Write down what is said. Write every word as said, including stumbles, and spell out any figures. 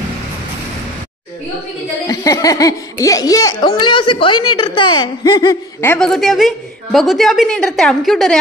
ये ये उंगलियों से कोई नहीं डरता है। है भगवती अभी भगवती अभी नहीं डरते, हम क्यों डरे?